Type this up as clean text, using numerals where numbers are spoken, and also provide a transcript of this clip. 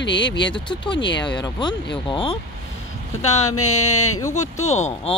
튤립 얘도 투톤이에요, 여러분. 요거. 그 다음에 요것도